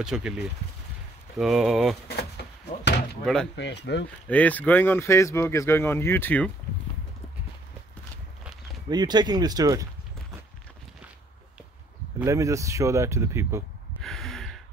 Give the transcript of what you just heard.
बच्चों के लिए। तो बड़ा Facebook. It's going on Facebook, it's going on YouTube. Where are you taking me, Stuart? Let me just show that to the people.